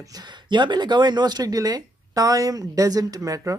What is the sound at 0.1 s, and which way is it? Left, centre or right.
Speech, right.